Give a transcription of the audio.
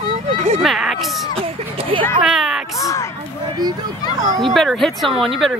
Max! Max! You better hit someone. You better.